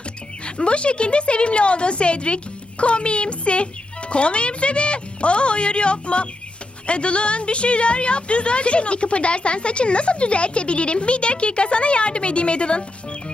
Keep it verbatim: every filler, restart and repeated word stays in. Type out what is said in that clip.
Bu şekilde sevimli oldun Cedric. Komiyimsi. Komiyimsi mi? Aa, hayır yapma. Adeline bir şeyler yap, düzelt şunu. Sürekli kıpırdarsan saçını nasıl düzeltebilirim? Bir dakika, sana yardım edeyim Adeline.